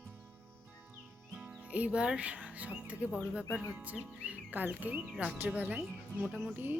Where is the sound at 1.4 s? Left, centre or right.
Right.